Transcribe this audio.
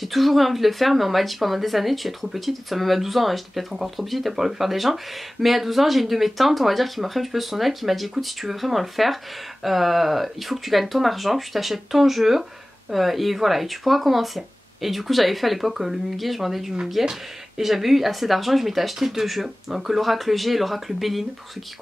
J'ai toujours eu envie de le faire, mais on m'a dit pendant des années tu es trop petite, ça même à 12 ans, hein, j'étais peut-être encore trop petite pour la plupart des gens, mais à 12 ans j'ai une de mes tantes, on va dire, qui m'a pris un petit peu son aile, qui m'a dit écoute, si tu veux vraiment le faire, il faut que tu gagnes ton argent, que tu t'achètes ton jeu, et voilà, et tu pourras commencer. Et du coup j'avais fait à l'époque le muguet, je vendais du muguet, et j'avais eu assez d'argent, je m'étais acheté deux jeux, donc l'oracle G et l'oracle Belline, pour ceux qui